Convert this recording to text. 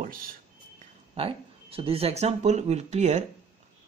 Volts, right? So this example will clear.